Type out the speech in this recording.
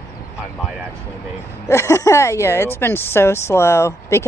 I might actually make more. Yeah, it's been so slow because.